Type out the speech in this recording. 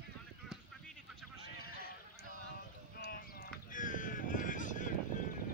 Ale to już ustawili, to trzeba szybciej.